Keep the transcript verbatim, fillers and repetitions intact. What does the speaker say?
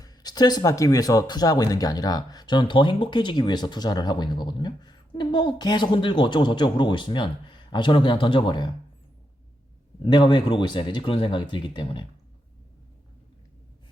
스트레스 받기 위해서 투자하고 있는 게 아니라 저는 더 행복해지기 위해서 투자를 하고 있는 거거든요. 근데 뭐 계속 흔들고 어쩌고 저쩌고 그러고 있으면 아, 저는 그냥 던져버려요. 내가 왜 그러고 있어야 되지? 그런 생각이 들기 때문에.